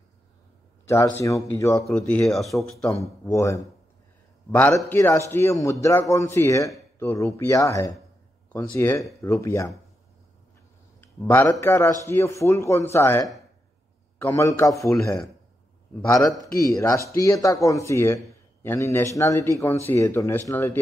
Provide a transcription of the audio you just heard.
चार सिंहों की जो आकृति है अशोक स्तंभ वो है। भारत की राष्ट्रीय मुद्रा कौन सी है? तो रुपया है। कौन सी है? रुपया। भारत का राष्ट्रीय फूल कौन सा है? कमल का फूल है। भारत की राष्ट्रीयता कौन सी है, यानी नेशनलिटी कौन सी है? तो नेशनलिटी।